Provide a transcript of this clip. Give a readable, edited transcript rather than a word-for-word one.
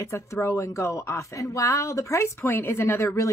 It's a throw and go often. And while the price point is another really